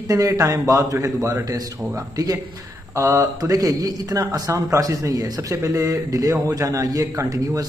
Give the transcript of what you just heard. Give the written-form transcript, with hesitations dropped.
कितने टाइम बाद जो है दोबारा टेस्ट होगा, ठीक है। तो देखिए, ये इतना आसान प्रोसेस नहीं है। सबसे पहले डिले हो जाना, ये कंटिन्यूअस।